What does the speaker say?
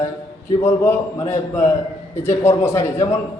কি বলবো, মানে এই যে কর্মচারী, যেমন।